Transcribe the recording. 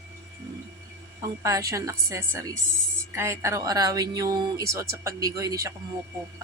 Pang fashion accessories. Kahit araw-arawin yung isuot sa pagligo, hindi siya kumukupa.